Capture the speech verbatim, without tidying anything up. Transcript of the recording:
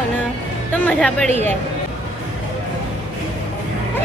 ને તો મજા પડી જાય.